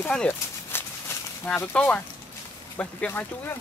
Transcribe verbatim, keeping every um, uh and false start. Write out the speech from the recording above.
ថានេះមកទៅតោអាបេះពីមកជួយ។